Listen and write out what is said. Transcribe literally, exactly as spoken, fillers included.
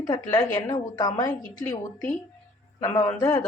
தட்டில் எண்ணெய் ஊற்றாமல் இட்லி ஊற்றி நம்ம வந்து அதை.